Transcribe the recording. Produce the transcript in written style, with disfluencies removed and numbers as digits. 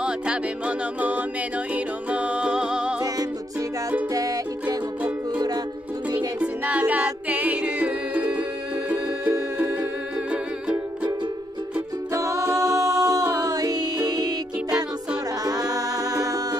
食べ物も目の色も全部違っていても僕ら海でつながっている。遠い北の空。